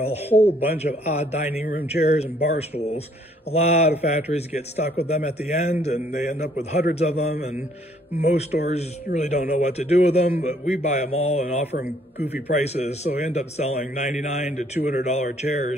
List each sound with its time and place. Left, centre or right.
0.3 s speech: centre
0.8 s a man's voice: left
3.5 s a man's voice: left